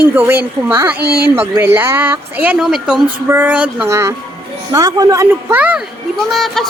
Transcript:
Gawin, kumain, mag-relax. Ayan oh, may Tom's World, mga kung ano-ano pa. Di ba mga